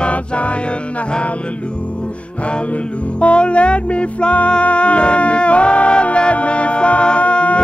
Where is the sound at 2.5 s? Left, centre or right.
Left.